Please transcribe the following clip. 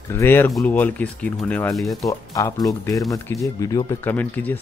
Rare glue wall की skin होने वाली है। तो आप लोग देर मत कीजिए, वीडियो पे कमेंट कीजिए।